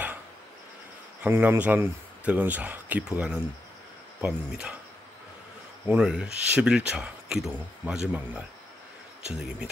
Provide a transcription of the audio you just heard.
황남산 덕은사 깊어가는 밤입니다. 오늘 11차 기도 마지막 날 저녁입니다.